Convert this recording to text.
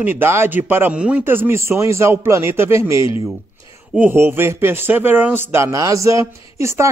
Oportunidade para muitas missões ao planeta vermelho. O rover Perseverance da NASA está